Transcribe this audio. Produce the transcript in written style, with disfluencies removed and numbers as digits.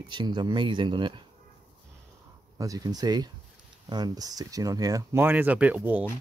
Stitching's amazing on it, as you can see, and the stitching on here. Mine is a bit worn.